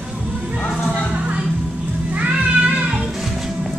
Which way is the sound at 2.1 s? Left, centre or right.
Right.